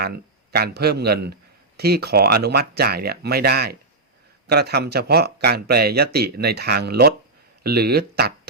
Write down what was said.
การเพิ่มเงินที่ขออนุมัติจ่ายเนี่ยไม่ได้ กระทำเฉพาะการแปรยติในทางลดหรือตัด